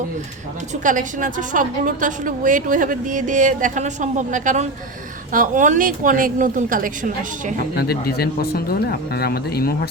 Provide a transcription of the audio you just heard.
কিছু কালেকশন আছে। সবগুলোর তো আসলে ওয়েট ওইভাবে দিয়ে দিয়ে দেখানো সম্ভব না, কারণ অনেক অনেক নতুন কালেকশন আসছে। আপনাদের ডিজাইন পছন্দ হলে আপনারা আমাদের ইমো।